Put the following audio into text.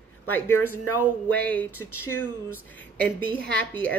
Like, there's no way to choose and be happy.